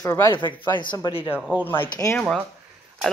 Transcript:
For a ride, if I could find somebody to hold my camera. I